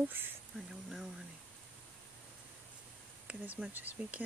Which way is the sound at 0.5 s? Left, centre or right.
Centre.